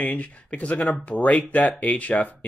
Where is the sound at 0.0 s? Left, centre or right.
Left.